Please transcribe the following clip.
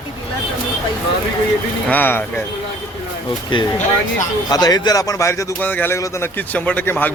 दिला तर मी पैसे. हा काय, ओके. आता हेच जर आपण बाहेरच्या दुकानात घ्यायला गेलो तर नक्कीच 100% महाग.